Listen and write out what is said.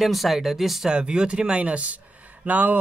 Side, this VO3 minus. Now